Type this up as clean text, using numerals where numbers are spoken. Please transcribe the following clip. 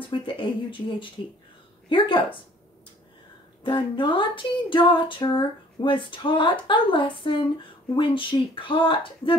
With the AUGHT. Here goes. The naughty daughter was taught a lesson when she caught the